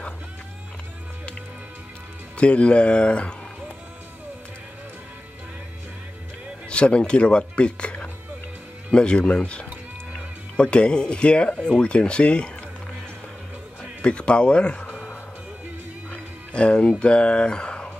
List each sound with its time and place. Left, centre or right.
2.3 s speech: left
6.7 s speech: left
14.0 s speech: left
16.1 s music: left
17.0 s speech: left